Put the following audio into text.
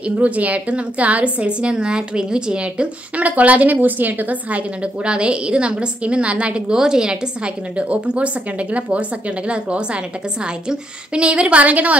Improve ചെയ്യാനായിട്ടും നമുക്ക് ആ ഒരു സെൽസിനെ നന്നായിട്ട് റിന്യൂ ചെയ്യാനായിട്ടും നമ്മുടെ കൊളാജനെ ബൂസ്റ്റ് ചെയ്യാനായിട്ടൊക്കെ സഹായിക്കുന്നുണ്ട്. കൂടാതെ ഇത് നമ്മുടെ സ്കിന്നിന് നന്നായിട്ട് ഗ്ലോ ചെയ്യാനായിട്ട് സഹായിക്കുന്നുണ്ട്. ഓപ്പൺ പോർസ് ഒക്കെ ഉണ്ടെങ്കിൽ ആ പോർസ് ഒക്കെ ഉണ്ടെങ്കിൽ അത് ക്ലോസ് ആകാനായിട്ടൊക്കെ സഹായിക്കും. പിന്നെ ഇവർ പറയുന്ന പോലെ